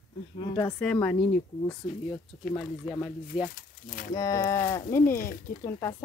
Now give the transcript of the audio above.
Utasema nini kuhusu hiyo tukimalizia malizia? Mimi kitu.